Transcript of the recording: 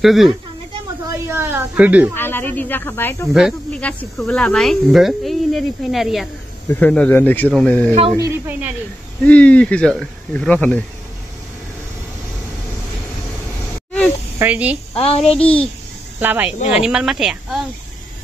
Ready ready. आंना ready जाखाबाय, थफ्ला थफ्लि गासिबखौबो लाबाय। ओमफ्राय? ओइनो रिफाइनारिया। रिफाइनारिया नेक्स्ट दं नै। थावनि रिफाइनारि। इ खैजा बेफोराव थानाय। रेडि? औ रेडि। लाबाय नोंहानि माल माथाया? ओं।